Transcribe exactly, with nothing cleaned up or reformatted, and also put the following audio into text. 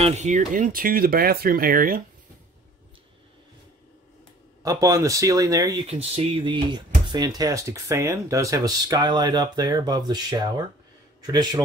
Here into the bathroom area. Up on the ceiling there, you can see the fantastic fan. Does have a skylight up there above the shower. Traditional.